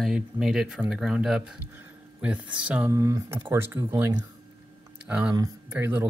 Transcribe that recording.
I made it from the ground up with some, of course, Googling, very little.